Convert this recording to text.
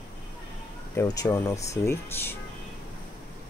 এটা হচ্ছে on off switch.